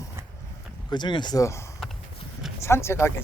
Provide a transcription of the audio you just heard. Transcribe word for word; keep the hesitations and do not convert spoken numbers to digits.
그 중에서 산책하기.